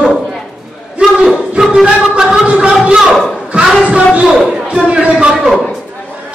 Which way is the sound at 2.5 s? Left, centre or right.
Right.